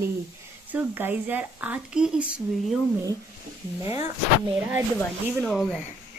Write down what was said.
So guys यार, आज की इस वीडियो में मेरा दिवाली व्लॉग है।